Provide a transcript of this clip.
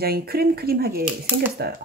굉장히 크림크림하게 생겼어요.